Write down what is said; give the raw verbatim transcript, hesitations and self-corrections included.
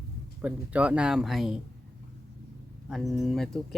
เพิ่นเจาะน้ำให้ อันแม่ตุ๊ก